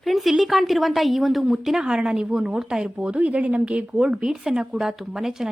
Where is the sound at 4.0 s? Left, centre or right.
Right.